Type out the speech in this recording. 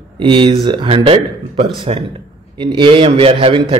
is 100%. In AM we are having